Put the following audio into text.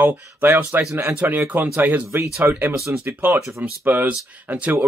They are stating that Antonio Conte has vetoed Emersonn's departure from Spurs until a